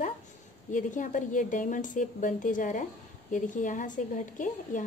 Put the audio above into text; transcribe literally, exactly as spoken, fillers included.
ये देखिए यहाँ पर ये डायमंड शेप बनते जा रहा है। ये देखिए यहाँ से घट के यहाँ।